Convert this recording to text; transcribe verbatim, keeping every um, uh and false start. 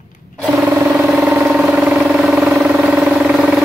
(no speech)